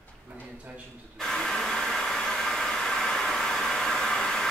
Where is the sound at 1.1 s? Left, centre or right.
Centre.